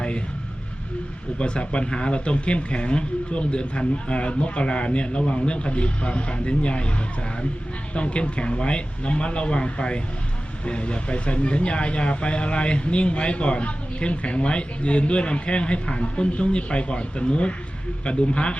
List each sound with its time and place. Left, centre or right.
1.4 s speech: left
7.9 s speech: left